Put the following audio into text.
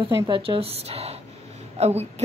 I think that just a week